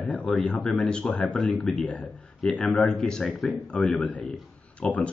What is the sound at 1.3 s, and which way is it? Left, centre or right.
Speech, centre.